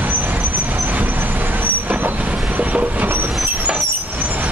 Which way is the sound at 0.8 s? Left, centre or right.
Right.